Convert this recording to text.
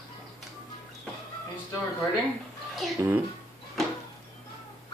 Are you still recording? Mm-hmm.